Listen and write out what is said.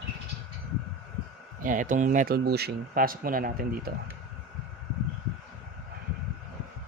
Yan, itong metal bushing. Pasok muna natin dito.